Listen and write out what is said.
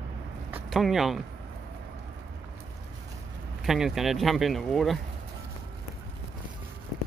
Tongyeong. Kangan's going to jump in the water.